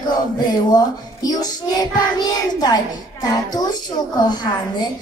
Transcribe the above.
Było, już nie pamiętaj, tatusiu kochany.